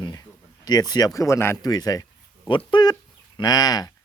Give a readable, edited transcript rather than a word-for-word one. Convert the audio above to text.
เกียดเสียบคือว่าหนานจุ้ยใส่ กดปื๊ดนะ